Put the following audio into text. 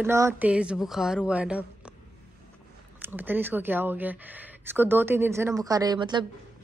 इतना तेज़ बुखार हुआ है ना, पता नहीं इसको क्या हो गया। इसको 2-3 दिन से ना बुखार है, मतलब।